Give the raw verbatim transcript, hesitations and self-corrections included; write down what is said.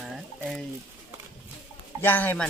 ไอ้ หญ้าให้มัน